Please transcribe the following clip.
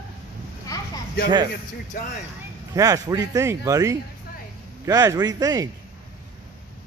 You gotta ring it 2 times. Cash, what do you think, buddy? Guys, what do you think?